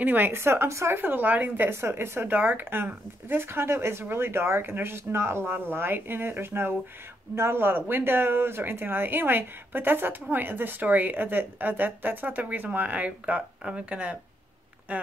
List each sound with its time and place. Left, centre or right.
0.0 s speech: right
0.3 s speech: right
1.7 s speech: right; by 14.1 s centre